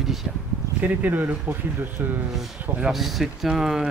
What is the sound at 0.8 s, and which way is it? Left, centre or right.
Speech, right.